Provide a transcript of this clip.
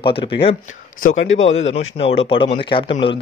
பார்த்துருப்பீங்க. ஸோ கண்டிப்பாக வந்து தனுஷ்னாவோட படம் வந்து கேப்டன்.